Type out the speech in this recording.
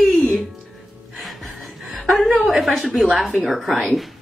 I don't know if I should be laughing or crying.